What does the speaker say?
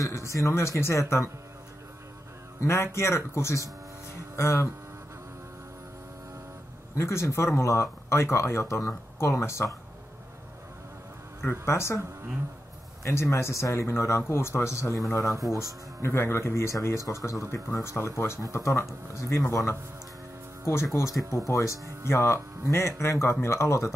Siinä on myöskin se, että kun siis nykyisin formula aika-ajot on kolmessa ryppäässä. Ensimmäisessä eliminoidaan 6, toisessa eliminoidaan 6, nykyään kylläkin 5 ja 5, koska siltä on tippunut yksi talli pois, mutta siis viime vuonna 6 ja 6 tippuu pois, ja ne renkaat, millä aloitetaan,